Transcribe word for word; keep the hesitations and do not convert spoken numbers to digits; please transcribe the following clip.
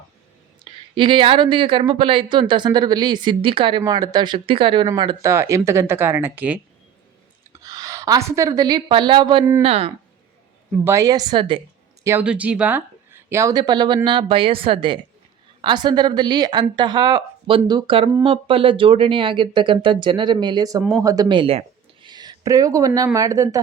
ಈಗ ಯಾರೊಂದಿಗೆ ಕರ್ಮಫಲ ಇತ್ತು ಅಂತ ಸಂದರ್ಭದಲ್ಲಿ ಸಿದ್ಧಿ ಕಾರ್ಯ ಮಾಡುತ್ತಾ, ಶಕ್ತಿ ಕಾರ್ಯವನ್ನು ಮಾಡುತ್ತಾ ಎಂಬತಕ್ಕಂಥ ಕಾರಣಕ್ಕೆ ಆ ಸಂದರ್ಭದಲ್ಲಿ ಫಲವನ್ನು ಬಯಸದೆ, ಯಾವುದು ಜೀವ ಯಾವುದೇ ಫಲವನ್ನು ಬಯಸದೆ ಆ ಸಂದರ್ಭದಲ್ಲಿ ಅಂತಹ ಒಂದು ಕರ್ಮಫಲ ಜೋಡಣೆ ಆಗಿರ್ತಕ್ಕಂಥ ಜನರ ಮೇಲೆ, ಸಮೂಹದ ಮೇಲೆ ಪ್ರಯೋಗವನ್ನು ಮಾಡಿದಂತಹ.